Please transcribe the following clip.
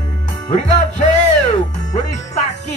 Obrigado, Senhor, por estar aqui.